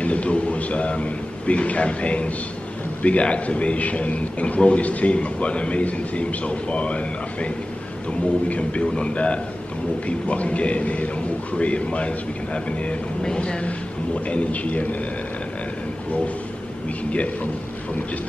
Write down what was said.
In the doors, bigger campaigns, bigger activation, and grow this team. I've got an amazing team so far, and I think the more we can build on that, the more people I can get in here, the more creative minds we can have in here, the more energy and growth we can get from just.